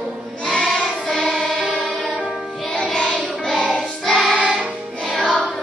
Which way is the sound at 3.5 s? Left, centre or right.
Left.